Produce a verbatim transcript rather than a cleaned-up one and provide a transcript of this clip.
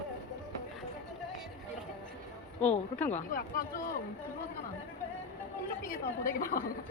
어, 그렇게 하는 거야. 이거 약간 좀 그거 생각나네. 홈쇼핑에서 고데기 막.